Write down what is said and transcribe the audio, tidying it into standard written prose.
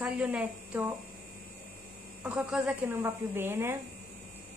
Taglio netto a qualcosa che non va più bene.